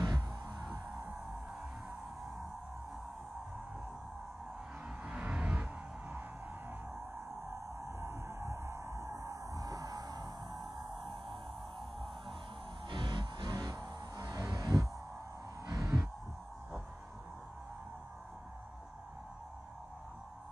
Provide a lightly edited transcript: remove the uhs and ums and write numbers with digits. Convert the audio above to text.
(no speech)